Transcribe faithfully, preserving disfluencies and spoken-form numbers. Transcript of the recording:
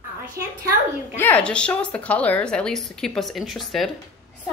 I can't tell you guys. Yeah, just show us the colors, at least to keep us interested.